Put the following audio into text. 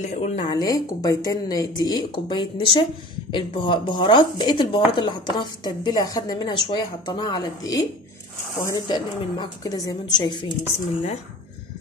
اللي قلنا عليه، كوبايتين دقيق، كوباية نشا، البهارات، بقية البهارات اللي حطيناها في التتبيله خدنا منها شوية حطيناها على الدقيق. وهنبدا نعمل معاكم كده زي ما أنتم شايفين. بسم الله.